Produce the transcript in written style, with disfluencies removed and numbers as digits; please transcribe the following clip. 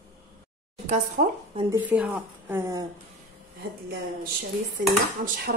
كاسرول غندير فيها هاد الشعرية الصينية، غنشحرها.